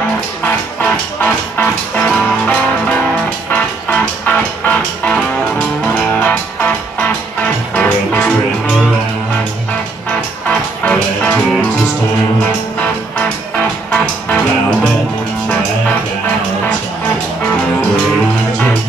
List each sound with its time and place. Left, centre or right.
0.7 s music: centre
13.9 s music: centre